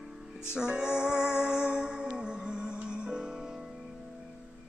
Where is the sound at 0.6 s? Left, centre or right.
Centre.